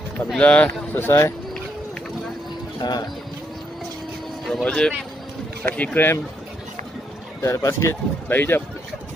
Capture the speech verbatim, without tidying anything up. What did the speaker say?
Alhamdulillah selesai. Ha. Belum wajib. Kaki krem. Dah lepas sikit. Lari jap.